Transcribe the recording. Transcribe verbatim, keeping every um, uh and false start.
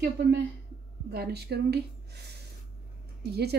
के ऊपर मैं गार्निश करूँगी। ये।